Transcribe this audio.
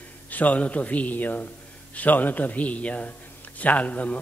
Sono tuo figlio, sono tua figlia, salvami.